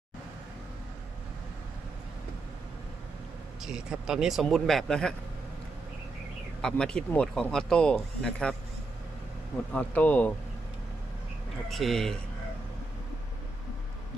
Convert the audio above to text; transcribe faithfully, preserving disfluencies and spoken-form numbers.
โอเคครับ ตอนนี้สมบูรณ์แบบแล้วฮะ ปรับมาที่โหมดของ auto นะครับ โหมด auto โอเค